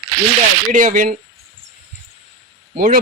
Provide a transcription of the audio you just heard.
இந்த வீடியோவின் முழு